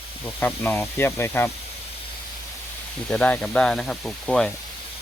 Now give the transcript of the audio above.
ดูครับหน่อเพียบเลยครับ มีแต่ได้กับได้นะครับปลูกกล้วย